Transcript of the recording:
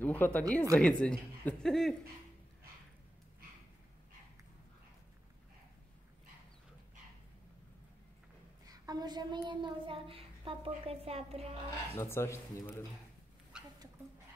Ucho to nie jest do jedzenia. A możemy jedną papugę zabrać? No coś, nie możemy. Dlaczego?